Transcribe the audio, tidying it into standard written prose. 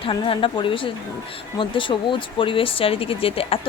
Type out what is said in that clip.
ঠান্ডা ঠান্ডা পরিবেশের মধ্যে সবুজ পরিবেশ চারিদিকে যেতে এত।